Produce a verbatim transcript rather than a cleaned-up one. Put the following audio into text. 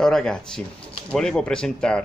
Ciao ragazzi, volevo presentarvi.